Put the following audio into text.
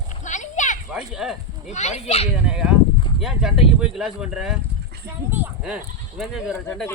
படிக்க, நீ படிக்க வேண்டியதானேயா? ஏன் சண்டைக்கு போய் கிளாஸ் பண்ற? இவன் தான் சொல்றேன் சண்டை.